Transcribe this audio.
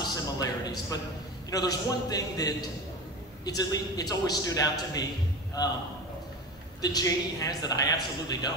Similarities, but you know, there's one thing that it's always stood out to me that JD has that I absolutely don't.